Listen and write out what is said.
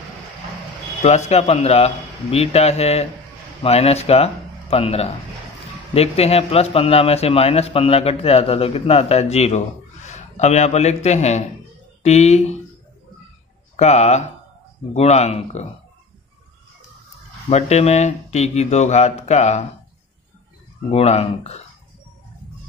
Plus का 15, beta है minus का 15। देखते हैं प्लस 15 में से माइनस 15 कट जाता है तो कितना आता है 0। अब यहाँ पर लिखते हैं t का गुणांक बटे में t की 2 घात का गुणांक।